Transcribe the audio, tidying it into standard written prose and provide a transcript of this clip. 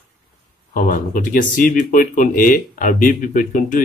সমান। গতিকে চিৰ বিপৰীত কোণ এ আৰু বিৰ বিপৰীত কোণ 2।